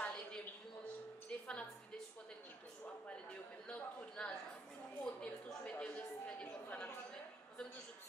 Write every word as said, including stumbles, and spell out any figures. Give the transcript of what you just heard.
Pale de moun, de fanatik li, de sipòtè ki toujou ap pale de yo menm nan tounaj, tout kote, m toujou mete respè devan fanatik mwen, paske m toujou.